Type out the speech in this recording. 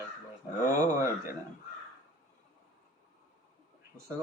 ഓ, പുസ്തകം.